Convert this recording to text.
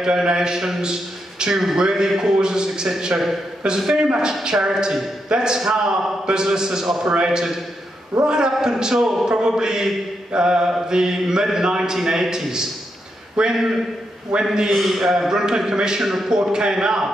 Donations to worthy causes, etc. It was very much charity. That's how businesses operated right up until probably the mid-1980s, when the Brundtland Commission report came out.